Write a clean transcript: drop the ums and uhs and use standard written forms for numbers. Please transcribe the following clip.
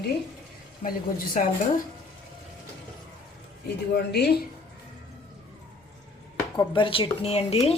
మళ్ళీ గుజ్జు సాల్ట్. ఇదిగోండి కొబ్బరి చట్నీ అండి.